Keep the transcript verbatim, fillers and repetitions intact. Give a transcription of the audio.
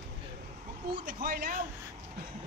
ผมปูแต่คอยแล้ว